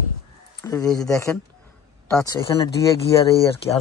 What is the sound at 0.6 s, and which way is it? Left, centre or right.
Speech, centre.